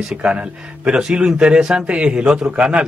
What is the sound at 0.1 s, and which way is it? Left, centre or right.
Speech, right.